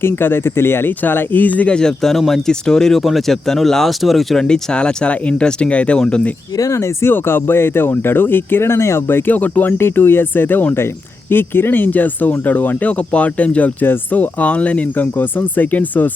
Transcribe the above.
కథ అయితే తెలియాలి. చాలా ఈజీగా చెప్తాను, మంచి స్టోరీ రూపంలో చెప్తాను. లాస్ట్ వరకు చూడండి, చాలా చాలా ఇంట్రెస్టింగ్ అయితే ఉంటుంది. కిరణ్ అనేసి ఒక అబ్బాయి అయితే ఉంటాడు. ఈ కిరణ్ అనే అబ్బాయికి ఒక 22 ఇయర్స్ అయితే ఉంటాయి. ఈ కిరణ్ ఏం చేస్తూ ఉంటాడు అంటే ఒక part time job చేస్తూ ఆన్లైన్ ఇన్కమ్ కోసం సెకండ్ సోర్స్.